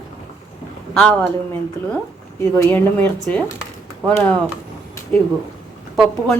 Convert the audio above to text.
ఆవాలు, మెంతులు, ఇదిగో ఎండుమిర్చి, ఇదిగో పప్పు.